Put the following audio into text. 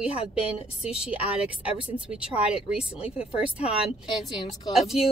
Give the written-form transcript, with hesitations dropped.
We have been sushi addicts ever since we tried it recently for the first time. At Sam's Club. A few